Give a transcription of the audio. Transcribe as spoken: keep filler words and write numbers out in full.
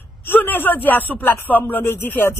Jounen jodi a sou platfòm Blondedy Ferdinand.